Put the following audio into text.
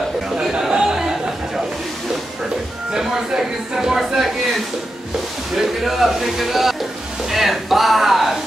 Good job. Perfect. 10 more seconds, 10 more seconds. Pick it up, pick it up. And 5.